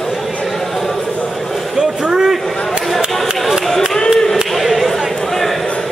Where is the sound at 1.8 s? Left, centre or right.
Centre.